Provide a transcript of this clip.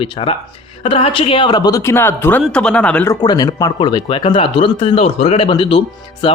ವಿಚಾರ. ಅದರ ಆಚೆಗೆ ಅವರ ಬದುಕಿನ ದುರಂತವನ್ನ ನಾವೆಲ್ಲರೂ ಕೂಡ ನೆನಪು ಮಾಡ್ಕೊಳ್ಬೇಕು. ಯಾಕಂದ್ರೆ ಆ ದುರಂತದಿಂದ ಅವ್ರು ಹೊರಗಡೆ ಬಂದಿದ್ದು.